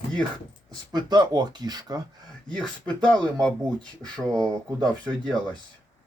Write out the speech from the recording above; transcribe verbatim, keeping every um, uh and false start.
Їх спита... О, кішка. Їх спитали, мабуть, що куди все делось.